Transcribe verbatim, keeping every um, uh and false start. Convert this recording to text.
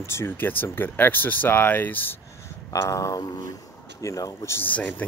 To get some good exercise, um, you know, which is the same thing.